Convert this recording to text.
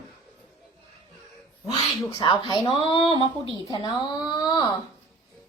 ว้ายลูกสาวไผเนาะมาผู้ดีแท้เนาะ